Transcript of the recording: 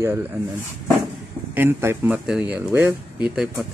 And an N-type material, where P-type material.